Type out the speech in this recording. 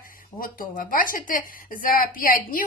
Готова. Бачите, за 5 днів.